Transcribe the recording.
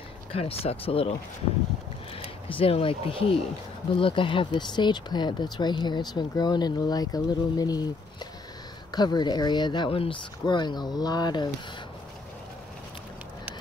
Kind of sucks a little because they don't like the heat. But look, I have this sage plant that's right here. It's been growing in like a little mini covered area. That one's growing a lot of